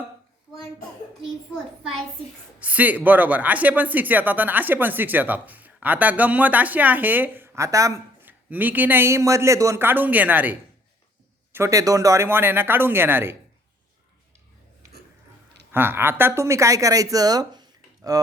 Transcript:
1, 2, 3, 4, 5, 6. बरोबर. असे पण सिक्स येतात आणि असे पण सिक्स येतात. आता गंमत अशी आहे, आता मी की नाही मधले दोन काढून घेणार आहे, छोटे दोन डॉरेमॉन यांना काढून घेणार आहे. हां, आता तुम्ही काय करायचं?